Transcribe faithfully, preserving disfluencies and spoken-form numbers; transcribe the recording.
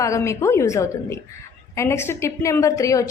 బాగా మీకు యూజ్ అవుతుంది. And next tip number three.